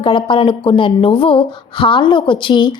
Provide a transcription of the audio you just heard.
గడపాలనుకున్న నువ్వు హాల్లోకొచ్చి.